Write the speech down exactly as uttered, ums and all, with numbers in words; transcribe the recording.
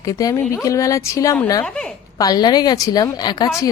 এতে আমি বিকেলবেলা ছিলাম না, পার্লারে গেছিলাম, একা ছিলাম।